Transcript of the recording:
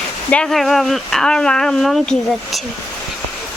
দেখো আমার মা মাম কি করছে।